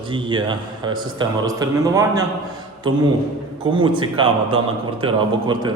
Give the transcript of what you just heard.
Діє система розтермінування, тому кому цікава дана квартира або квартира.